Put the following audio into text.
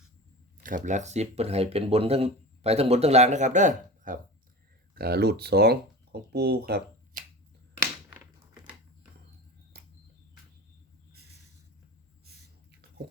ครับหลักสิบเพิ่นให้เป็นบนทั้งไปทั้งบนทั้งล่างนะครับเด้อครับ ก็รูดสองของปูครับ